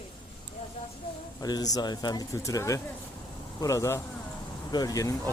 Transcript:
Ali Rıza Efendi Kültür Evi. Burada bölgenin